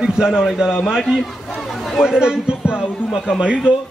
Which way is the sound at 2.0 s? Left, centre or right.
Right.